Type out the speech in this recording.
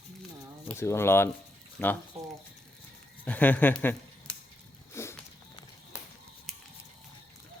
หนาว รู้สึกร้อนๆ เนาะ คอ